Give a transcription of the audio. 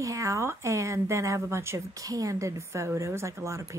Anyhow, and then I have a bunch of candid photos, like a lot of people.